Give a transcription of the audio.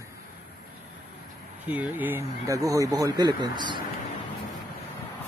Here in Dagohoy, Bohol, Philippines.